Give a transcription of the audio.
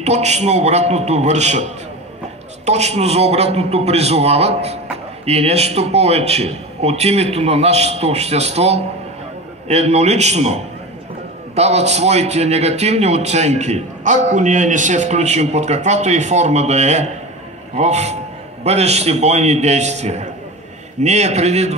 Точно обратното вършат, точно за обратното призовават и нещо повече. От името на нашето общество еднолично дават своите негативни оценки, ако ние не се включим под каквато и форма да е в бъдещи бойни действия. Ние преди